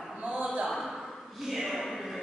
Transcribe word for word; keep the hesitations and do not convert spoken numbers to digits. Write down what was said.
More done. Yeah.